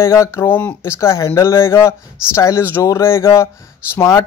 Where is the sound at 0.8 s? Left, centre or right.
Left.